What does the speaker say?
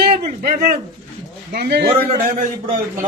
ఘోరంగా డ్యామేజ్ ఇప్పుడు.